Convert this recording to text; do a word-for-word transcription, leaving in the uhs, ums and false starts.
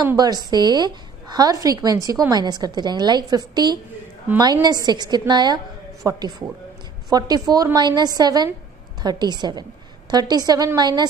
Number से हर frequency को minus करते जाएंगे। Like fifty minus six कितना आया? Forty four. Forty four minus seven thirty seven, thirty seven minus.